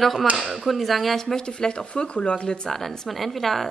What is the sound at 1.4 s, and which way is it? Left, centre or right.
Speech, left.